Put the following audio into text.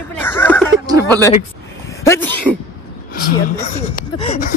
Triple X.